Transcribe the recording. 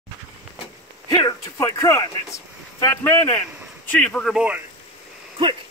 Here to fight crime, it's Fat Man and Cheeseburger Boy. Quick,